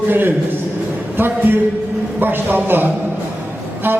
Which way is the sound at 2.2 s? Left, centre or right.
Right.